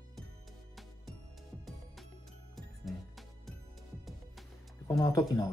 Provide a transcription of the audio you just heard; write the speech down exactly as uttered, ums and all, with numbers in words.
ですね。この時の。